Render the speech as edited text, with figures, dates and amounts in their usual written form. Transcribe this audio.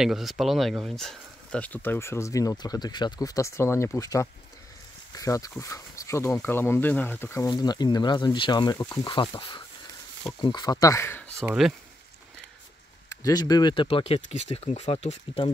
Ze spalonego, więc też tutaj już rozwinął trochę tych kwiatków. Ta strona nie puszcza kwiatków. Z przodu mam kalamondynę, ale to kalamondyna innym razem. Dzisiaj mamy o kumkwatach. O kumkwatach, sorry. Gdzieś były te plakietki z tych kumkwatów i tam